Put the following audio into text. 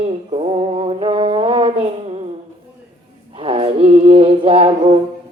কোনো দিন হারিয়ে যাব।